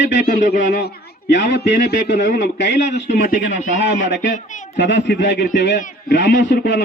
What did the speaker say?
ಬೇಕಂದ್ರೂ ಕೂಡ, ಯಾವತ್ತೇನೇ ಬೇಕಂದ್ರೂ ನಮ್ಮ ಕೈಲಾದಷ್ಟು ಮಟ್ಟಿಗೆ ನಾವು ಸಹಾಯ ಮಾಡಕ್ಕೆ ಸದಾ ಸಿದ್ಧರಾಗಿರ್ತೇವೆ. ಗ್ರಾಮಸ್ಥರು ಕೂಡ.